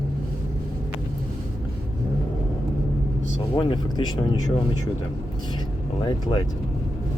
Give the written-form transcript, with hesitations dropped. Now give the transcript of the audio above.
В салоні фактично нічого не чути. Ледь-ледь.